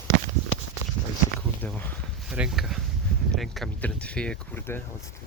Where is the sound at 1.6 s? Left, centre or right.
Left.